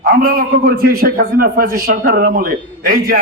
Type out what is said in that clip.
আমরা লক্ষ্য করেছি শেখ হাসিনা ফ্যাসিস্ট সরকারের আমলে এই যে।